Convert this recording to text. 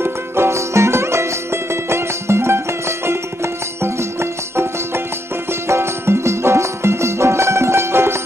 (no speech)